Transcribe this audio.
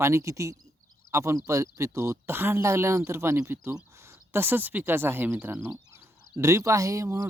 पाणी किती आपण पितो, तहान लागल्यानंतर पाणी पितो, तसंच पिकाचं आहे मित्रांनो. ड्रीप आहे म्हणून.